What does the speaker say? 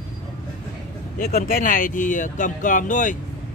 Thế còn cái này thì cầm cầm thôi.